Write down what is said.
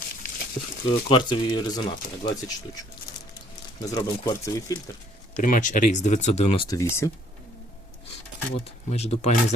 Це кварцеві резонатори, 20 штучок. Ми зробимо кварцевий фільтр. Приймач RX 998. От, майже допаяний.